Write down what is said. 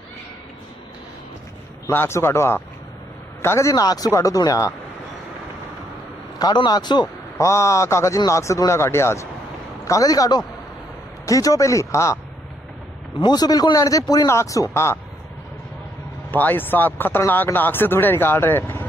नाक सु काटो। हाँ काका जी नाक सु काटो धूणिया। हाँ काटो नाक सु। हाँ काका जी नाक से धूणिया काटी आज। काका जी काटो, खींचो पहली। हाँ मुंह से बिल्कुल नहीं आनी चाहिए, पूरी नाक सु। हाँ भाई साहब खतरनाक नाक से धूणिया निकाल रहे।